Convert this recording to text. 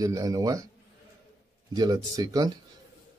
ديال الأنواع ديال هاد السيكان.